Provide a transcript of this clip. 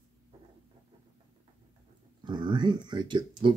All right, I get a little